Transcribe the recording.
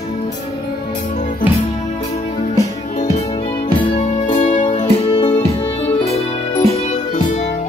(no speech)